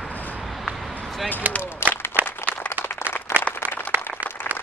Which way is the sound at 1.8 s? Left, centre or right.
Left.